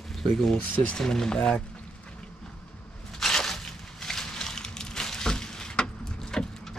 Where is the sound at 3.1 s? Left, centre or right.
Centre.